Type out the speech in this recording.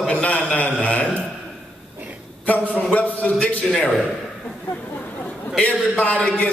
And 999 comes from Webster's Dictionary. Everybody gets